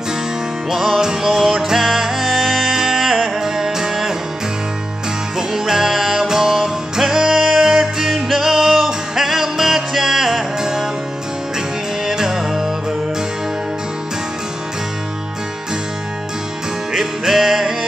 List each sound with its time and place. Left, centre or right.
0.7 s music: centre
5.5 s music: centre
12.1 s music: centre
16.9 s music: centre